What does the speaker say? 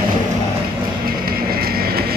(no speech)